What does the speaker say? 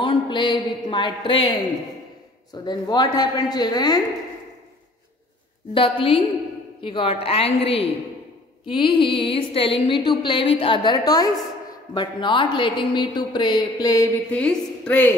Don't play with my train. So then what happened, children? Duckling, he got angry. He is telling me to play with other toys, but not letting me to play with his train.